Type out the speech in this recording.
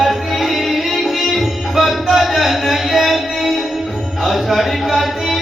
कार्तिकी भक्तजन येती, आषाढी.